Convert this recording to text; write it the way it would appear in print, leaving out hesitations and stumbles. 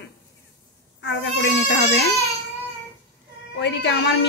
আলগা করে নিতে হবে। ওইদিকে আমার মেয়ে।